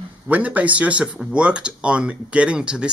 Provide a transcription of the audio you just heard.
When the Beis Yosef worked on getting to this